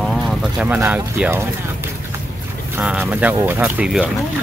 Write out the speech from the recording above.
อ๋อต้องใช้มะนาวเขียว มันจะโอ้ถ้าสีเหลืองนะ